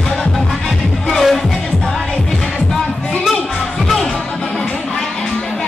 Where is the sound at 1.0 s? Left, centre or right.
Centre.